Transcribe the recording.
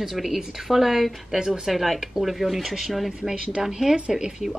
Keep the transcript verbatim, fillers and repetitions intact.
It's really easy to follow. There's also like all of your nutritional information down here, so if you